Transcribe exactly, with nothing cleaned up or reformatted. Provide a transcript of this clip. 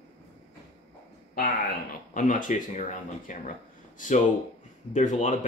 I don't know. I'm not chasing it around on camera. So there's a lot of